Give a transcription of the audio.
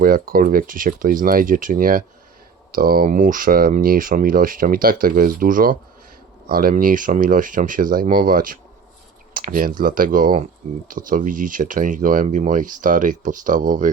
Jakkolwiek, czy się ktoś znajdzie, czy nie, to muszę mniejszą ilością, i tak tego jest dużo, ale mniejszą ilością się zajmować. Więc dlatego to, co widzicie, część gołębi moich starych, podstawowych.